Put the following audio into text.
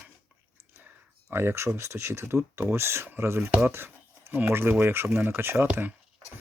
А якщо сточити тут, то ось результат. Ну, можливо, якщо б не накачати.